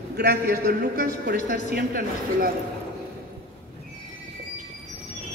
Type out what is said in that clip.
Gracias, don Lucas, por estar siempre a nuestro lado.